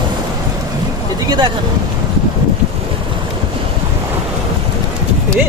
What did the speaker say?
এদিকে দেখেন।